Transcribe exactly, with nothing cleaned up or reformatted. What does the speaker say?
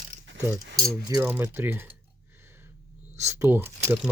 Так, в діаметрі сто п'ятнадцять.